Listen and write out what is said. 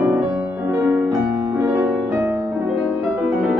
(no speech)